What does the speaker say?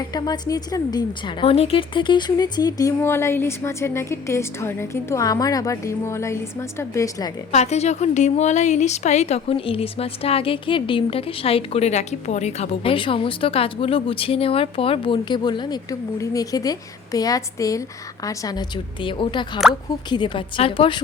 একটা মাছ নিয়েছিলাম ডিম ছাড়া। অনেকের থেকেই শুনেছি ডিমওয়ালা ইলিশ মাছের নাকি টেস্ট হয় না, কিন্তু আমার আবার ডিমওয়ালা ইলিশ মাছটা বেশ লাগে। পাতে যখন ডিমওয়ালা ইলিশ পাই তখন ইলিশ মাছটা আগে খেয়ে ডিমটাকে সাইড করে রাখি, পরে খাবো। সমস্ত কাজগুলো গুছিয়ে নেওয়ার পর বোনকে বললাম একটু মুড়ি মেখে দে, পেঁয়াজ, তেল আর চানাচুর দিয়ে, ওটা খাবো, খুব খিদে পাচ্ছে। তারপর।